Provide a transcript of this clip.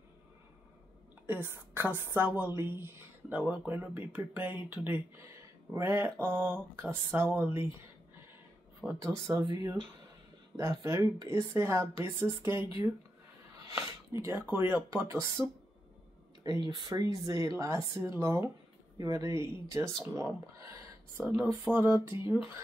It's cassava leaf that we're going to be preparing today. Red oil cassava leaf. For those of you that are very busy, have busy schedule, you just go your pot of soup and you freeze it, lasts it long. You ready to eat just warm. So no further ado.